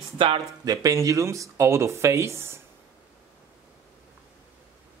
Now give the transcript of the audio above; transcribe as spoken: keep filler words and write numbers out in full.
Start the pendulums out of phase.